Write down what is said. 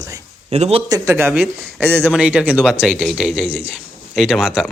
যায়। কিন্তু প্রত্যেকটা গাভীর এই যে যেমন এইটার কিন্তু বাচ্চা এইটা, এইটা, এইটা, এই যে, এইটা মাথা।